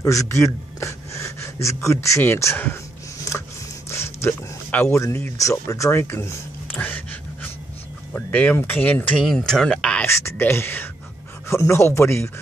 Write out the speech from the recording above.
There's a good chance that I would have needed something to drink, and my damn canteen turned to ice today. Nobody.